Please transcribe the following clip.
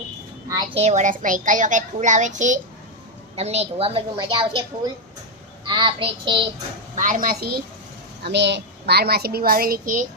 આ છે વર્ષમાં એક જ વખત ફૂલ આવે છે, તમને જોવામાં બી મજા આવશે ફૂલ. આ આપણે છે બારમાસી, અમે બારમાસી બી વાવેલી છે.